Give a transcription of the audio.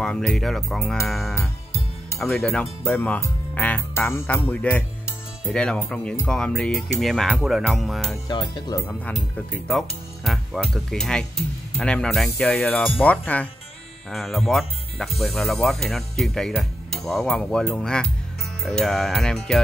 Âm ly đó là con âm ly Denon BMA 880D. Thì đây là một trong những con âm ly kim giải mã của Denon cho chất lượng âm thanh cực kỳ tốt ha, và cực kỳ hay. Anh em nào đang chơi là bot ha, là bot, đặc biệt là bot thì nó chuyên trị rồi, bỏ qua một bên luôn ha. Rồi anh em chơi.